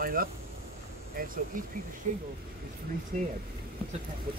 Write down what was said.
Line up, and so each piece of shingle is 3 tabs. What's